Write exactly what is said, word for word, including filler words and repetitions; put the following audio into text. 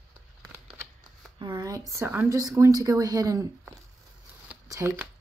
All right, so I'm just going to go ahead and take